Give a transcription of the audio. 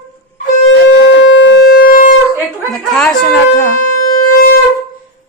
খা সোনা খা।